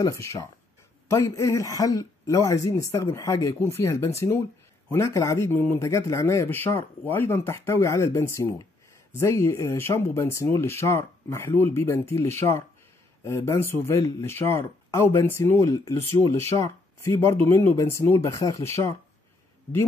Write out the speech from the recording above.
تلف الشعر. طيب إيه الحل لو عايزين نستخدم حاجة يكون فيها البنسينول؟ هناك العديد من منتجات العناية بالشعر وأيضا تحتوي على البنسينول، زي شامبو بنسينول للشعر، محلول بيبانتين للشعر، بانسوفيل للشعر، أو بنسينول لوسيون للشعر، في برضو منه بنسينول بخاخ للشعر. دي.